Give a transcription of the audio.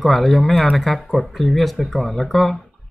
กว่าเรายังไม่เอานะครับ กด previous ไปก่อน แล้วก็